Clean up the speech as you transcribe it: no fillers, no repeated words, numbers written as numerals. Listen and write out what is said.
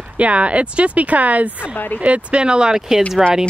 Yeah, it's just because it's been a lot of kids riding.